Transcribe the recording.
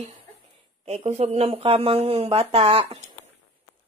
Kay kusog na mukha mang bata.